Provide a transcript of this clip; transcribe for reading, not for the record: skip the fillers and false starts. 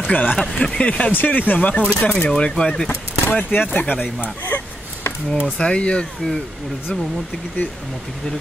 から。いや、ジュリの守るために俺こうやってやったから今。もう最悪。俺ズボン持ってきてる。